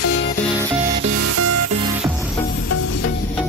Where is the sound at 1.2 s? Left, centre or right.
Right.